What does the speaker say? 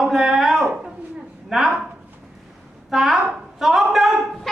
อมแล้ว นับ 3 2 1